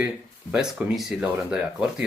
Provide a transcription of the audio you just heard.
Без комісії для орендаря. Квартира.